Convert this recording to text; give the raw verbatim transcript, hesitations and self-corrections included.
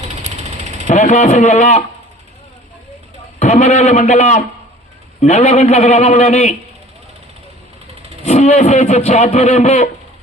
ప్రకాశం జిల్లా కొమరోలు మండలం నల్లగుంట్ల గ్రామంలోని సిఎస్ఐ చర్చి ఆధ్వర్యంలో.